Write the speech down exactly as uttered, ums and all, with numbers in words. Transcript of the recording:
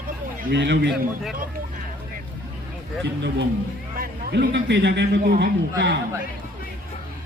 วีรวิน ชินวงศ์ เป็นลูกตั้งเตะจากแดนประตูของหมู่เก้า